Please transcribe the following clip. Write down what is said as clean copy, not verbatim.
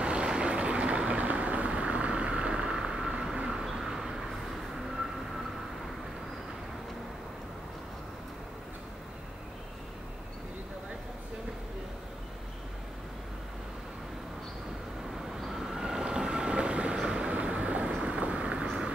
Передавай всем привет.